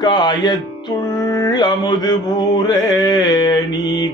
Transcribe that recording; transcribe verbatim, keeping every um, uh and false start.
காயத்துள் அமுது பூர நீ.